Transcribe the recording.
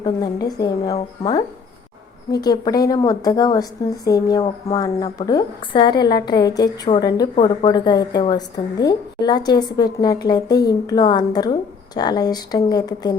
ఉంటుందండి సేమియా ఉప్మా. మీకు ఎప్పుడైనా ముద్దగా వస్తుంది సేమియా ఉప్మా అన్నప్పుడు ఒకసారి ఇలా ట్రై చేసి చూడండి, పొడి పొడిగా అయితే వస్తుంది. ఇలా చేసి పెట్టినట్లయితే ఇంట్లో అందరూ చాలా ఇష్టంగా అయితే.